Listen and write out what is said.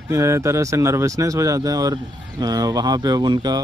तरह से नर्वसनेस हो जाता है और वहाँ पे उनका।